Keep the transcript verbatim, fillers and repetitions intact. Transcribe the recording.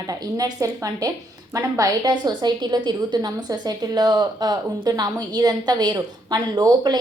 Inner self అంటే మనం బయట సొసైటీలో తిరుగుతున్నాము, సొసైటీలో ఉంటున్నాము, ఇదంతా వేరు. మన లోపల.